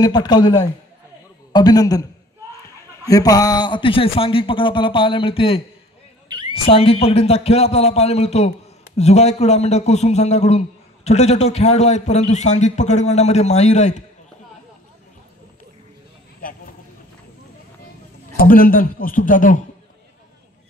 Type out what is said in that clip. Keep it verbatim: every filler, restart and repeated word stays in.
पटकावलेलं आहे. अभिनंदन. हे पहा, अतिशय सांघिक पकड आपल्याला पाहायला मिळते. सांघिक पकडींचा खेळ आपल्याला पाहायला मिळतो जुगाई क्रीडा मंडळ कोसुंब संघाकडून. छोटे छोटे खेळाडू आहेत, परंतु सांघिक पकड करण्यामध्ये माहीर आहेत. अभिनंदन कौस्तुभ जाधव.